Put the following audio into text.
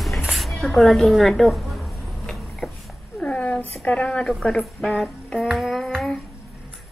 Aku lagi ngaduk. Sekarang aduk-aduk butter.